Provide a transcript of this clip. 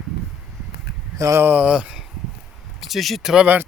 Ya, bir çeşit travert.